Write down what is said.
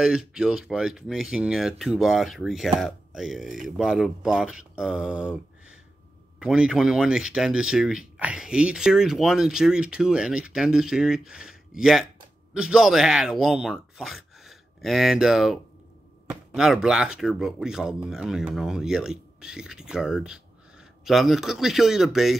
Guys, Joe Spice making a two-box recap. I bought a box of 2021 Extended Series. I hate Series 1 and Series 2 and Extended Series. Yet, this is all they had at Walmart. Fuck. And, not a blaster, but what do you call them? I don't even know. You get like 60 cards. So I'm going to quickly show you the base.